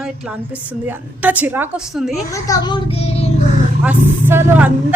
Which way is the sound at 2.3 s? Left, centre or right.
Centre.